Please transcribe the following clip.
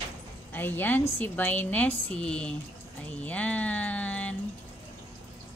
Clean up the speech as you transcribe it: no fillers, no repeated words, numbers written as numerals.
Ayan si Bainesi. Ayan.